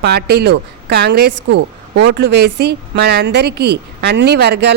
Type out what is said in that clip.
పార్టీలో కాంగ్రెస్కు ఓట్లు వేసి మన అందరికీ అన్ని వర్గాల.